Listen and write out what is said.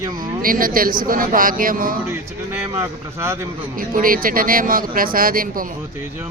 నిన్ను తెలుసుకుని భాగ్యము ఇప్పుడు ఇచ్చటనే మాకు ప్రసాదింపము. ఇప్పుడు ఇచ్చటనే మాకు ప్రసాదింపుము. ఓ తేజో.